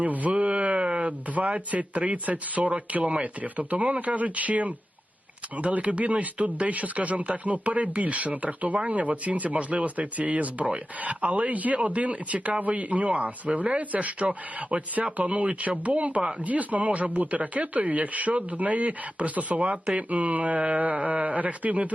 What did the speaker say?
В 20, 30, 40 кілометрів. Тобто, мовно кажучи, далекобійність тут дещо, скажімо так, ну, перебільшене трактування в оцінці можливостей цієї зброї. Але є один цікавий нюанс. Виявляється, що оця плануюча бомба дійсно може бути ракетою, якщо до неї пристосувати реактивний.